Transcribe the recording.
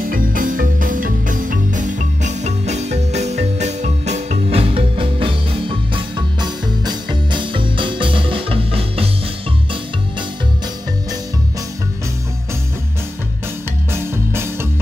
(no speech)